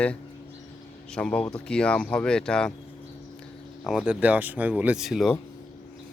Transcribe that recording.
সম্ভবত কি আম হবে এটা আমাদের দেওয়ার সময় বলেছিল।